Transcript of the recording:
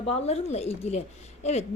Akrabalarınla ilgili evet.